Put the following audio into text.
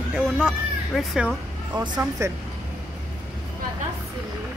They will not refill or something. That's silly.